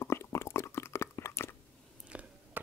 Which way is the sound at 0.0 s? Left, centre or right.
Left.